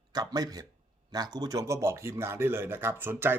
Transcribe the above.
กับไม่เผ็ดนะคุณผู้ชมก็บอกทีมงานได้เลยนะครับ สนใจ